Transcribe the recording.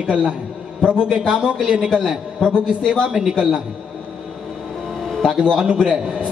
निकलना है, प्रभु के कामों के लिए निकलना है, प्रभु की सेवा में निकलना है, ताकि वो अनुग्रह।